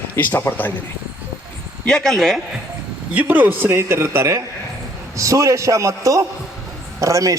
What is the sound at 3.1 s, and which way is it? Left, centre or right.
A man's voice, centre.